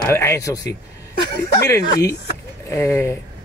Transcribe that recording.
Eso sí. Miren, y.